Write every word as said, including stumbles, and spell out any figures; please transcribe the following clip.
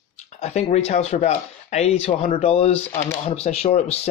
I think retails for about eighty to a hundred dollars. I'm not a hundred percent sure. It was